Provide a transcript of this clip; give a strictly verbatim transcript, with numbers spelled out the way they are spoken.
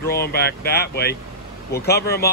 Growing back that way. We'll cover them up.